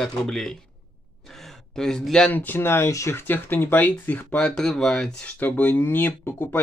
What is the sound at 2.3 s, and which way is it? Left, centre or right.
Speech, left.